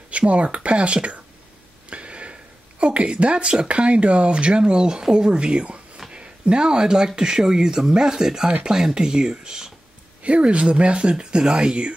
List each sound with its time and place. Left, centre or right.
0.3 s speech: right
1.9 s a sound: right
2.8 s speech: right
10.2 s speech: right